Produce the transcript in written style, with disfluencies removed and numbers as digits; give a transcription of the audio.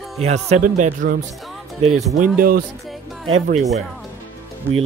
It has 7 bedrooms. There is windows everywhere. We